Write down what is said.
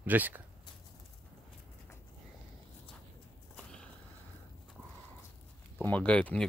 Джессика. Помогает мне.